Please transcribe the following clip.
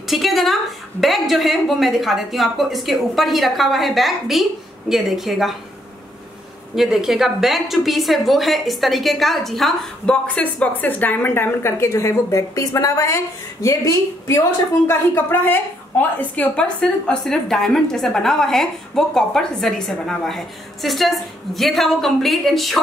ठीक है जनाब। बैक जो है वो मैं दिखा देती हूँ आपको, इसके ऊपर ही रखा हुआ है बैक भी, ये देखिएगा, ये देखिएगा बैक जो पीस है वो है इस तरीके का। जी हाँ, boxes boxes diamond diamond करके जो है वो बैक पीस बना हुआ है। ये भी प्योर शिफॉन का ही कपड़ा है और इसके ऊपर सिर्फ और सिर्फ डायमंड जैसे बना हुआ है वो कॉपर जरी से बना हुआ है। सिस्टर्स ये था वो complete and short.